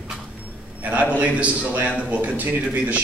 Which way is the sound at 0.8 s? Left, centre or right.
Right.